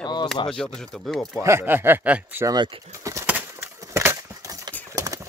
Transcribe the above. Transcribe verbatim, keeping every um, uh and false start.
Nie, po prostu chodzi o to, że to było płazem. Przemek.